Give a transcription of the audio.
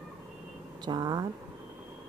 4।